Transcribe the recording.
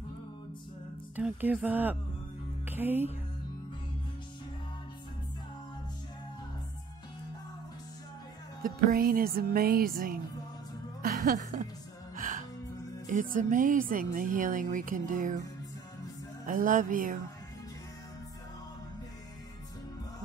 Don't give up, okay? The brain is amazing. It's amazing the healing we can do. I love you.